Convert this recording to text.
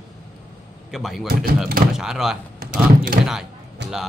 Cái bệnh hoặc cái trường hợp nào nó xảy ra. Đó, như thế này là.